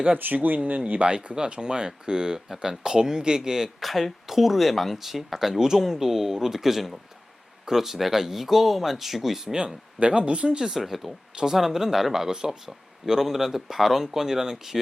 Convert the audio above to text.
제가 쥐고 있는 이 마이크가 정말 그 약간 검객의 칼, 토르의 망치, 약간 요 정도로 느껴지는 겁니다. 그렇지, 내가 이거만 쥐고 있으면 내가 무슨 짓을 해도 저 사람들은 나를 막을 수 없어. 여러분들한테 발언권이라는 기회.